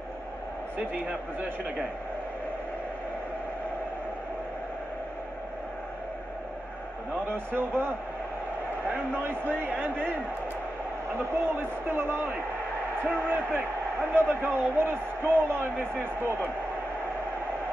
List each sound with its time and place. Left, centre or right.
0.7 s a man's voice: right
7.5 s speech: right
11.3 s a man's voice: right